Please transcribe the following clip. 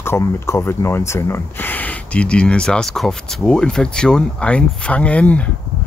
Kommen mit Covid-19 und die, die eine SARS-CoV-2-Infektion einfangen.